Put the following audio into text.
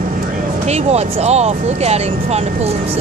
He wants off. Look at him trying to pull himself.